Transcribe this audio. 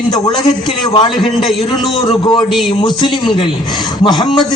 இந்த உலகத்திலே வாழுகின்ற 200 கோடி முஸ்லிம்கள் முஹம்மது.